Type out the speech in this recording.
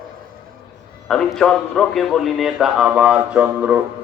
আমি চন্দ্রকে বলি না এটা আমার চন্দ্র।